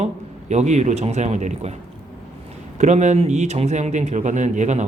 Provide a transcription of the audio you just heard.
여기로 정사영을 내릴 거야. 그러면 이 정사영된 결과는 얘가 나올.